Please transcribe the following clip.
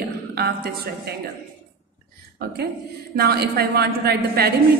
of this rectangle. Okay, now if I want to write the perimeter